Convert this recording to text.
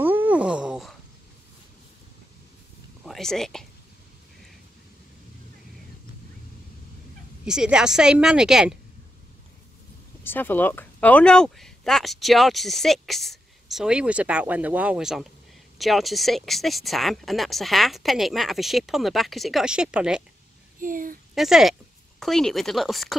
Oh, what is it? Is it that same man again? Let's have a look. Oh no, that's George the Sixth. So he was about when the war was on. George the Sixth this time, and that's a halfpenny. It might have a ship on the back. Has it got a ship on it? Yeah. Has it? Clean it with a little.